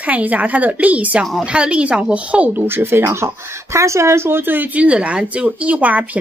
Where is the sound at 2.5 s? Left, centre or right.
Right.